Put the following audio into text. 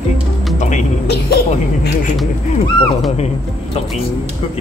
Toing, toing, toing, toing.